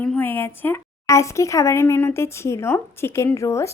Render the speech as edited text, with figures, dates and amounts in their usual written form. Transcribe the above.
হয়ে গেছে। আজকে খাবারের মেনুতে ছিল চিকেন রোস্ট।